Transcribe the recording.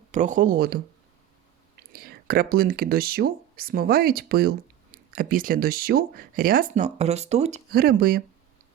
Прохолоду. Краплинки дощу смивають пил, а після дощу рясно ростуть гриби.